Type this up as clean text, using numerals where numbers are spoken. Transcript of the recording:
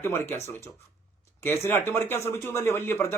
അട്ടിമറിക്കാൻ ശ്രമിച്ചു. കേസിനെ അട്ടിമറിക്കാൻ ശ്രമിച്ചു എന്നല്ലേ വലിയ പ്രചരണം.